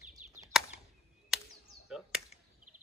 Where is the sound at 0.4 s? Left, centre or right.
Centre.